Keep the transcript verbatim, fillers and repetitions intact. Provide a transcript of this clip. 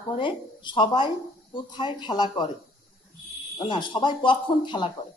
পরে সবাই কোথায় খেলা করে, না সবাই কখন খেলা করে।